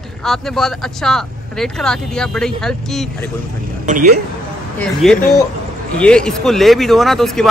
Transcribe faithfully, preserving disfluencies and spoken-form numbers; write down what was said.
आपने बहुत अच्छा रेट करा के दिया, बड़ी हेल्प की। अरे कोई मसला नहीं। ये ये तो ये इसको ले भी दो ना तो उसके बाद।